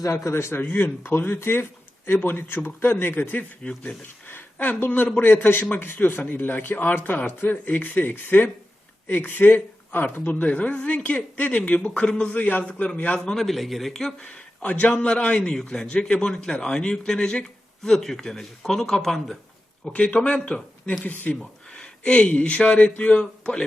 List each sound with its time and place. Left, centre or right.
0.0 s a man's voice: left
0.6 s speech: left
3.6 s a man's voice: centre
4.3 s speech: left
13.1 s speech: centre
14.3 s a man's voice: left; by 19.4 s centre
19.9 s speech: left